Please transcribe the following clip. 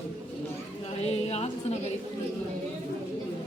Ja, sono.